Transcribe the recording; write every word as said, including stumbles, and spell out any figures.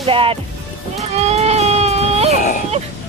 Bad.